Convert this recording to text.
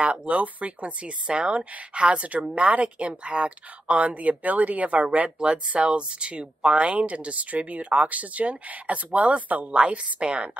That low frequency sound has a dramatic impact on the ability of our red blood cells to bind and distribute oxygen, as well as the lifespan.